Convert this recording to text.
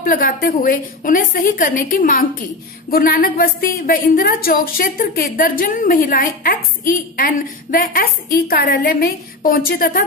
लगाते हुए उन्हें सही करने की मांग की। गुरु नानक बस्ती व इंदिरा चौक क्षेत्र के दर्जन महिलाएं XEN व SE कार्यालय में पहुंचे तथा।